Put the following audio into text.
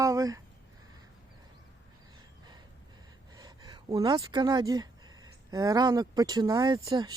У нас в Канаді ранок починається.